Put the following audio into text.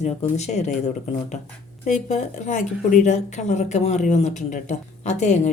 ഒന്ന് ഷെയർ ചെയ്ത് കൊടുക്കണം കേട്ടോ. ഇപ്പോൾ റാഗിപ്പൊടിയുടെ കളറൊക്കെ മാറി വന്നിട്ടുണ്ട് കേട്ടോ. ആ തേങ്ങ.